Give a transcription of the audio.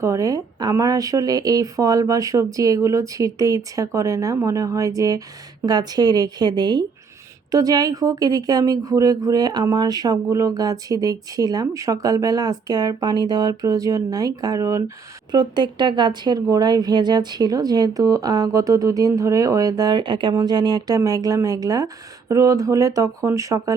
করে। আমার আসলে এই ফল বা সবজি এগুলো ছিঁড়তে ইচ্ছা করে না, মনে হয় যে গাছেই রেখে দেই। তো যাই হোক, এদিকে আমি ঘুরে ঘুরে আমার সবগুলো গাছই দেখছিলাম। সকালবেলা আজকে আর পানি দেওয়ার প্রয়োজন নাই, কারণ প্রত্যেকটা গাছের গোড়ায় ভেজা ছিল। যেহেতু গত দুদিন ধরে ওয়েদার কেমন জানি একটা মেঘলা মেঘলা, রোদ হলে তখন সকাল।